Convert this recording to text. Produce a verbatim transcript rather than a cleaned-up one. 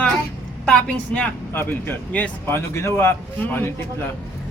Toppings niya. Sabi niya, Yes. paano ginawa, Mm. paano yung timpla.